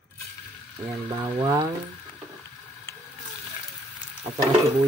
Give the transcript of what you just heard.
Ayan, bawang. At saka sibuyas.